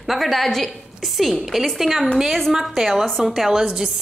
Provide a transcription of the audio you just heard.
Na verdade, sim, eles têm a mesma tela, são telas de